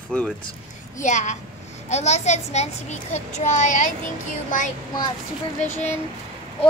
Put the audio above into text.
Fluids. Yeah, unless it's meant to be cooked dry, I think you might want supervision.